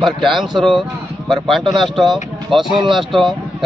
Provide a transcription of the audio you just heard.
మరి క్యాన్సరు, మరి పంట నష్టం, పశువుల నష్టం.